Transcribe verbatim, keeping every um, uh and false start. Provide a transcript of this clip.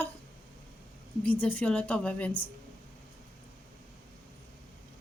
Widzę fioletowe, więc.